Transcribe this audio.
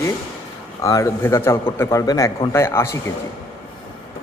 আর ভেজা চাল করতে পারবেন 1 ঘন্টায় 80 কেজি।